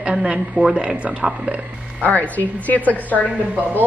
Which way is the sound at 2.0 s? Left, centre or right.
Left.